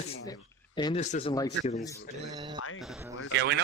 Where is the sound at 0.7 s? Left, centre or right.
Centre.